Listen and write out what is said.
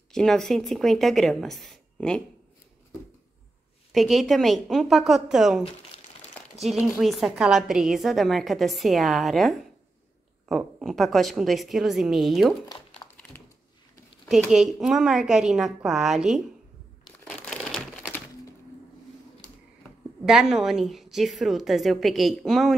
De 950 gramas, né? Peguei também um pacotão de linguiça calabresa da marca da Seara. Ó, um pacote com 2,5 kg. Peguei uma margarina Qualy. Danone de frutas, eu peguei uma